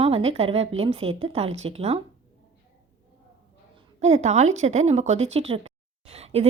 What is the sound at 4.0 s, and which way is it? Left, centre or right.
Speech, right.